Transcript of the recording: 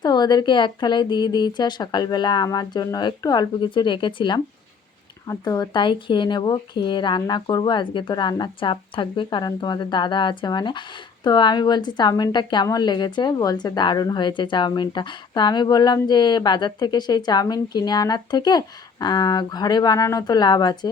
তো ওদেরকে এক থালায় দিয়ে দিয়েছি। আর সকালবেলা আমার জন্য একটু অল্প কিছু রেখেছিলাম, তো তাই খেয়ে নেব, খেয়ে রান্না করব। আজকে তো রান্নার চাপ থাকবে, কারণ তোমাদের দাদা আছে মানে। তো আমি বলছি চাউমিনটা কেমন লেগেছে, বলছে দারুণ হয়েছে চাউমিনটা। তো আমি বললাম যে বাজার থেকে সেই চাউমিন কিনে আনার থেকে ঘরে বানানো তো লাভ আছে।